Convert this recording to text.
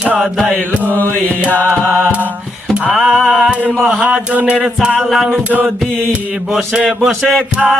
সদাই লইয়া। আর মহাজনের চালান যদি বসে বসে।